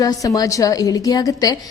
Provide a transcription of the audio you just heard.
ಸಮಾಜ ಏಳಿಗೆಯಾಗುತ್ತೆ.